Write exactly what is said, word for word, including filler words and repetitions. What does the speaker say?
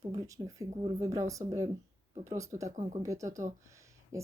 Publicznych figur wybrał sobie po prostu taką kobietę, to jest.